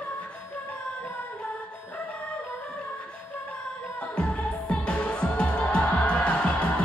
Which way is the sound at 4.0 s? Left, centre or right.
Left.